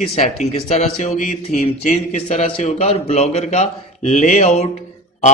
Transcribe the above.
Setting किस तरह से होगी, थीम चेंज किस तरह से होगा और ब्लॉगर का लेआउट।